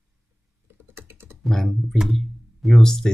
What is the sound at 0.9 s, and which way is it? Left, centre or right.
Typing, right.